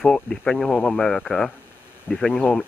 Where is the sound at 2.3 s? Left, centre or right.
Left.